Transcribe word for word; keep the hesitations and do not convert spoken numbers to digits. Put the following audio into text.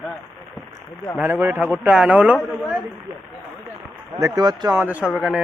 ভ্যানে করে ঠাকুরটা আনা হলো। দেখতে পাচ্ছ আমাদের সব এখানে।